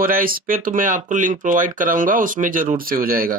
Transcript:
हो रहा है इस पे, तो मैं आपको लिंक प्रोवाइड कराऊंगा, उसमें जरूर से हो जाएगा।